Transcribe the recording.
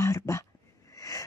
Barba.